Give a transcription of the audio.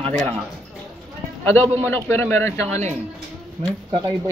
Teka lang ah. Adobo manok pero meron siyang ano eh. May kakaiba.